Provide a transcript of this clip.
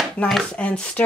nice and stir.